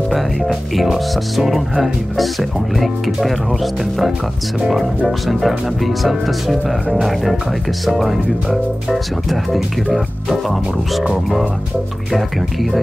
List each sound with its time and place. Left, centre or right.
0.1 s speech: centre
12.1 s speech: centre